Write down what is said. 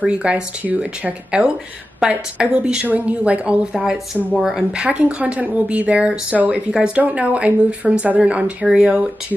For you guys to check out, but I will be showing you like all of that. Some more unpacking content will be there. So if you guys don't know, I moved from Southern Ontario to